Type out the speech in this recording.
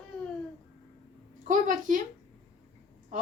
Koy bakayım.